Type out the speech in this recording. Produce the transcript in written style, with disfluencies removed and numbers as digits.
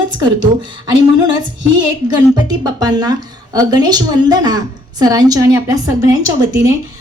करतो आणि म्हणूनच ही एक गणपती बाप्पांना गणेश वंदना सरांच्या आणि आपल्या सगळ्यांच्या वतीने.